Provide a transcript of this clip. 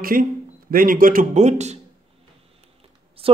Key, then you go to boot. So